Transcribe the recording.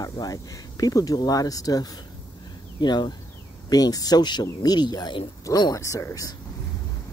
Right. People do a lot of stuff, you know, being social media influencers.